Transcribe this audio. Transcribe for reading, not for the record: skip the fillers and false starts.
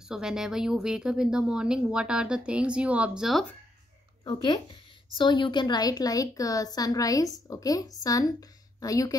So whenever you wake up in the morning, what are the things you observe? Okay, so you can write like sunrise. Okay, sun, you can.